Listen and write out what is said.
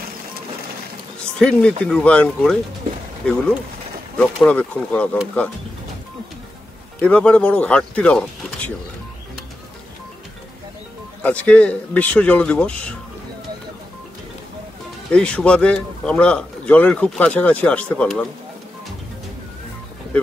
স্থির নীতি রূপায়ণ করে এগুলো রক্ষণাবেক্ষণ করা দরকার। এ ব্যাপারে বড় ঘাটতির অভাব করছি আমরা। আজকে বিশ্ব জল দিবস, এই সুবাদে আমরা জলের খুব কাছাকাছি আসতে পারলাম।